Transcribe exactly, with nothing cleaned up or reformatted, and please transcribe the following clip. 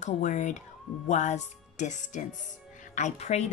Word was distance. I pray.